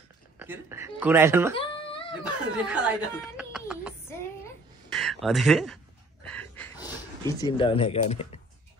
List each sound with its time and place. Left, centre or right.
0.4 s speech: centre
1.5 s a sound: centre
2.2 s snicker: centre
4.9 s speech: centre
6.2 s a sound: centre
7.4 s speech: centre